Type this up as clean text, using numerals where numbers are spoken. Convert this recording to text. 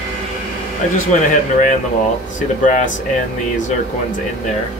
I just went ahead and ran them all. See the brass and the Zerk ones in there.